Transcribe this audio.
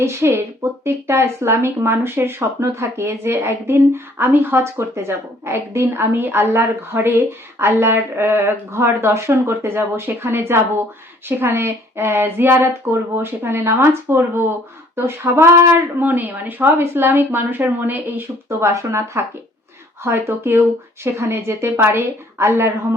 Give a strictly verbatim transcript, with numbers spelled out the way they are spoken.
দেশের প্রত্যেকটা ইসলামিক মানুষের স্বপ্ন থাকে যে একদিন আমি হজ করতে যাব, একদিন আমি আল্লাহর ঘরে আল্লাহর ঘর দর্শন করতে যাব, সেখানে যাব, সেখানে জিয়ারত করব, সেখানে নামাজ পড়ব। তো সবার মনে, মানে সব ইসলামিক মানুষের মনে এই সুপ্ত বাসনা থাকে। হয়তো কেউ সেখানে যেতে পারে আল্লাহর রহমত।